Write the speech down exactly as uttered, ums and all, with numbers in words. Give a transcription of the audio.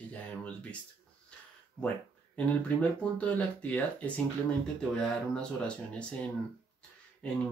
Ya hemos visto. Bueno, en el primer punto de la actividad es simplemente te voy a dar unas oraciones en, en.